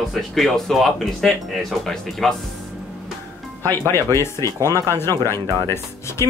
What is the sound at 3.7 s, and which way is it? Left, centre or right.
Speech, left.